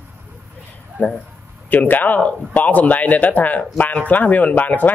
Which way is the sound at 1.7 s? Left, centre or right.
Left.